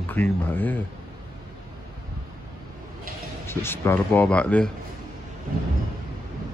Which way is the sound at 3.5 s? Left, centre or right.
Centre.